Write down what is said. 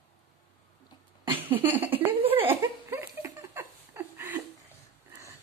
Lere.